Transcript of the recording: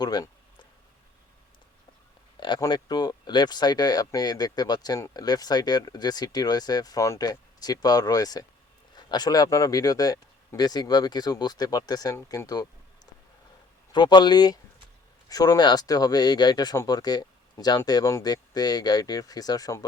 করবেন। এখন একটু লেফট সাইডে আপনি দেখতে পাচ্ছেন, লেফট সাইডের যে সিটটি রয়েছে ফ্রন্টে সিট পাওয়ার রয়েছে। আসলে আপনারা ভিডিওতে বেসিকভাবে কিছু বুঝতে পারতেছেন, কিন্তু প্রপারলি শোরুমে আসতে হবে এই গাড়িটা সম্পর্কে জানতে এবং দেখতে, এই গাড়িটির ফিচার সম্পর্কে।